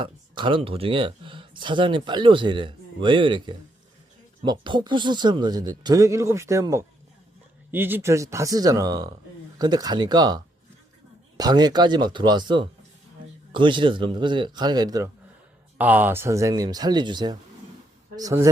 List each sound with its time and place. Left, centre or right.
0.3 s speech: right